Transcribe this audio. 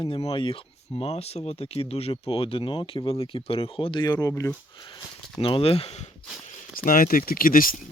Немає їх масово, такі дуже поодинокі, великі переходи я роблю. Ну, але, знаєте, як такі десь.